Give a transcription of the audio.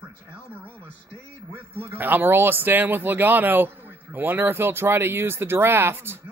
Almirola staying with Logano. I wonder if he'll try to use the draft.